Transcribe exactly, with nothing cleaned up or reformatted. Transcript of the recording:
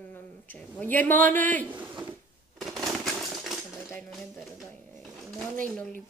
no, no, cioè, voglio i money! Vabbè, dai, non è vero, dai, i money non li